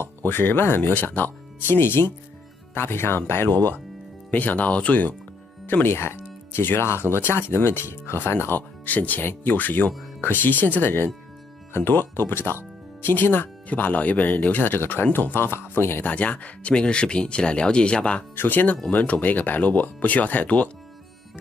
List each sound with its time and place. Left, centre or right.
0.0 s speech: left
4.3 s speech: left
5.7 s speech: left
16.0 s speech: left
18.3 s speech: left
18.9 s speech: left